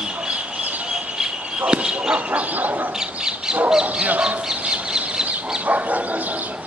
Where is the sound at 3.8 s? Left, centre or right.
Right.